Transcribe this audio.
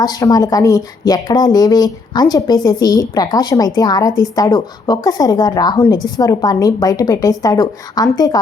ఆశ్రమాలు కానీ ఎక్కడా లేవే అని చెప్పేసేసి ప్రకాశం అయితే ఆరా తీస్తాడు. ఒక్కసారిగా రాహుల్ నిజస్వరూపాన్ని బయట పెట్టేస్తాడు. అంతేకాదు.